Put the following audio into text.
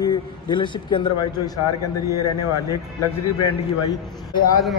Dealership के अंदर भाई, जो हिसार के अंदर ये रहने वाली एक लग्जरी ब्रांड की भाई। आज।